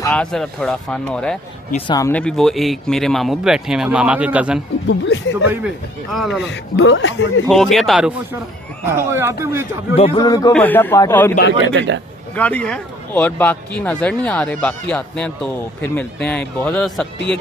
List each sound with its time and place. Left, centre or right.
0.0 s speech: centre
4.8 s speech: left
5.5 s speech: centre
6.5 s speech: left
7.4 s speech: centre
9.9 s speech: left
11.6 s a man's voice: right
12.4 s speech: centre